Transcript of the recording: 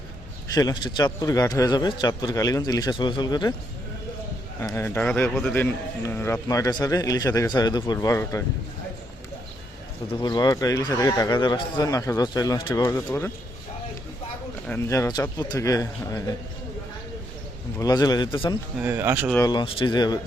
সেই লঞ্চটি চাঁদপুর ঘাট হয়ে যাবে, চাঁদপুর কালীগঞ্জ ইলিশা চলাচল করে। ঢাকা থেকে প্রতিদিন রাত 9টায় ছাড়ে, ইলিশা থেকে ছাড়ে দুপুর 12টায়। তো দুপুর 12টায় ইলিশা থেকে ঢাকা যারা আসতে চান, আসা যাওয়ার এই লঞ্চটি ব্যবহার করতে পারেন। যারা চাঁদপুর থেকে ভোলা জেলা যেতে চান, আসা যাওয়া লঞ্চটি যে।